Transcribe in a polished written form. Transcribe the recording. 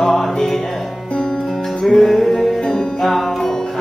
D minor เหมือนเก่า